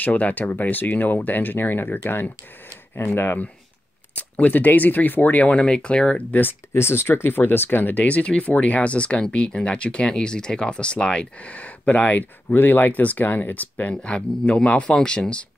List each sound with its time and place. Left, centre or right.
0.0 s speech: left
4.1 s speech: left
6.7 s speech: left; by 15.4 s centre